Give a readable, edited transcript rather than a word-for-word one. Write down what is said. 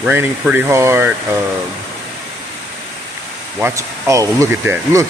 Raining pretty hard. Watch. Oh, look at that. Look.